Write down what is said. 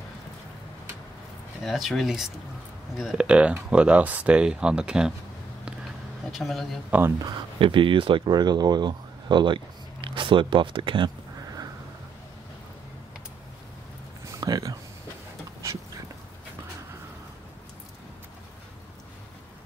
Yeah, that's really, look at that. Yeah, well, that'll stay on the cam. On if you use like regular oil, it'll like slip off the cam. There you go. Shoot.